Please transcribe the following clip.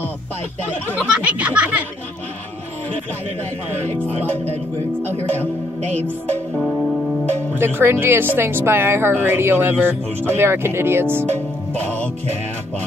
Fight that Oh my god. Fight that Twix. Fight that Twix. Oh, here we go. Dave's. The cringiest things by iHeartRadio ever. American Idiots. Ball cap.